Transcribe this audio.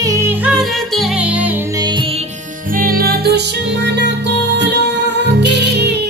हरदे नहीं, इन्हां दुश्मनां कोलों की।